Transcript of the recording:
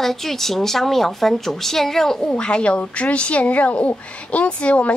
的剧情上面有分主线任务，还有支线任务，因此我们。